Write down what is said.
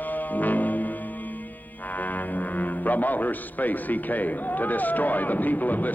From outer space he came to destroy the people of this